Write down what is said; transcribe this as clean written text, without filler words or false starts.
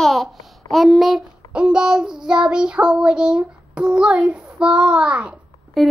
And there's Zoe holding blue 5.